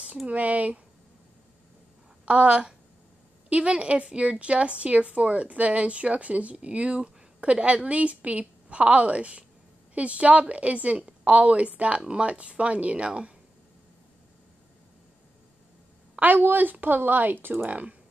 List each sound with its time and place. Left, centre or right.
0.3 s a woman's voice: right
2.2 s a woman's voice: right
16.2 s a woman's voice: right